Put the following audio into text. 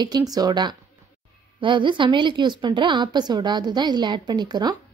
Baking soda, அதாவது சமையலுக்கு use பண்ணுற ஆப்ப சோடா, அதுதான் இதில் ஆட் பண்ணிக்கிறோம்.